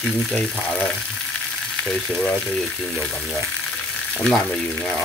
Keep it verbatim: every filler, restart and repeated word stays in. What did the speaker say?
煎雞扒咧，最少咧都要煎到咁樣。咁但係未完嘅。